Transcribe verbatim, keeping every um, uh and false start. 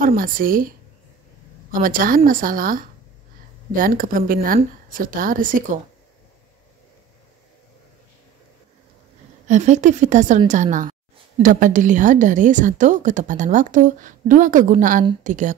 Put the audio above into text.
Informasi, pemecahan masalah, dan kepemimpinan serta risiko. Efektivitas rencana dapat dilihat dari satu. Ketepatan waktu, dua. Kegunaan, tiga.